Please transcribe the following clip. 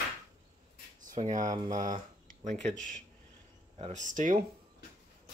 Swing arm linkage out of steel.